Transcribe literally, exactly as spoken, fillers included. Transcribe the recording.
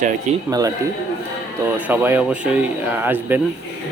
আর কি মেলাটি। তো সবাই অবশ্যই আসবেন।